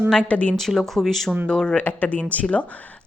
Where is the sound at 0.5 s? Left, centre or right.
Centre.